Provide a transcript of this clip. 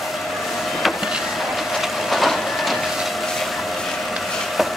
(no speech)